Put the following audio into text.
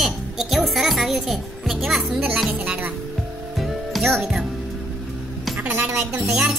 એ કેવું સરસ આવ્યું છે અને કેવા સુંદર લાગે છે લાડવા. જો મિત્રો, આપણા લાડવા એકદમ તૈયાર.